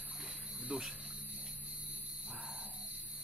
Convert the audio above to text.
В душ.